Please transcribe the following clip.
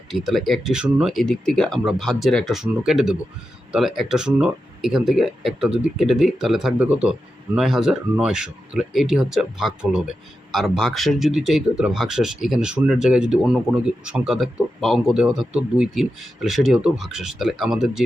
তাহলে একটি শূন্য এদিক থেকে আমরা ভাজ্যের একটা শূন্য কেটে দেবো। তাহলে একটা শূন্য এখান থেকে একটা যদি কেটে দিই তাহলে থাকবে কত? ৯৯০০। তাহলে এটি হচ্ছে ভাগফল হবে। আর ভাগশেষ যদি চাইতো তাহলে ভাগশেষ এখানে শূন্যের জায়গায় যদি অন্য কোনো সংখ্যা থাকতো বা অঙ্ক দেওয়া থাকতো 2 3, তাহলে সেটি হতো ভাগশেষ। তাহলে আমাদের যে